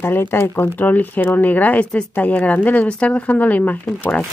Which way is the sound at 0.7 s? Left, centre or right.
Left.